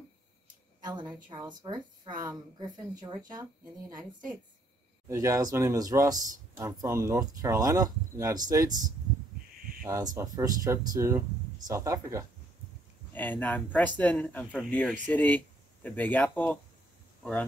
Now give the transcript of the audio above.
Eleanor Charlesworth from Griffin, Georgia, in the United States. Hey guys, my name is Russ. I'm from North Carolina, United States. It's my first trip to South Africa. And I'm Preston. I'm from New York City, the Big Apple. We're on